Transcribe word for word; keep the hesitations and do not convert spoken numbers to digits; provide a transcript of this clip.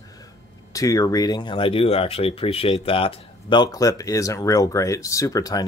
to your reading, and I do actually appreciate that. Belt clip isn't real great, super tiny.